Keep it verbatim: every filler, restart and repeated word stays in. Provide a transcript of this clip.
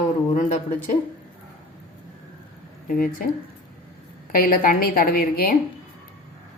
ஒரு உருண்டை பிடிச்சி வச்சு கையில் தண்ணி தடவி இருக்கேன்.